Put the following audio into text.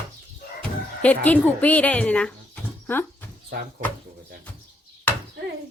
เฮ็ดกินคู่ปีได้นี่นะ ฮะ สามขวดกูก็จัง